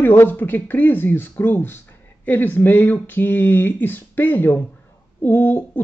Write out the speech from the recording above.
Curioso porque Chris e Scrooge, eles meio que espelham o